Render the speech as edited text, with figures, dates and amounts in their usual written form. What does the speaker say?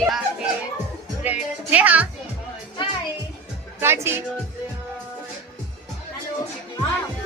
आहे. Neha, Prachi.